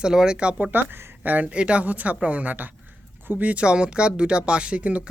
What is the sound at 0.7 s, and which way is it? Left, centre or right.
Speech, right.